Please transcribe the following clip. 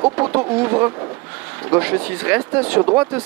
Au poteau ouvre. Gauche 6 reste, sur droite.